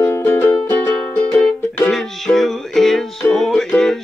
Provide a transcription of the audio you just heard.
Is you is or is.